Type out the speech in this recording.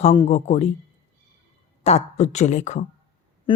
ভঙ্গ করি। তাৎপর্য লেখো।